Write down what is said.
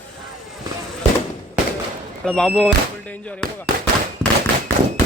आपला बाबू फुल डेंजर आहे बघा.